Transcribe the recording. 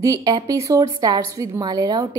The episode starts with Malerao